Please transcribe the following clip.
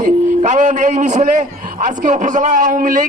কারণ এই মিছিলে আজকে উপজেলা আওয়ামী লীগ।